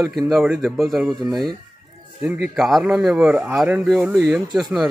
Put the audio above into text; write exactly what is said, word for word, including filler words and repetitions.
కింద పడి దెబ్బలు తగులుతున్నాయి. దీనికి కారణం ఎవరు? Are and B వాళ్ళు ఏం చేస్తున్నారు?